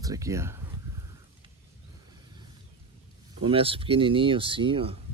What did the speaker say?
Aqui, ó. Começa pequenininho assim, ó.